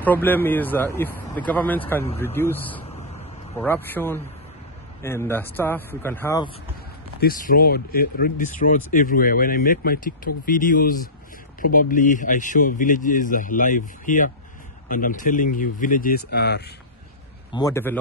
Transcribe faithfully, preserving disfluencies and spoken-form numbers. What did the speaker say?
Problem is uh, if the government can reduce corruption and uh, stuff, we can have this road, uh, these roads everywhere. When I make my TikTok videos, probably I show villages uh, live here, and I'm telling you, villages are more developed.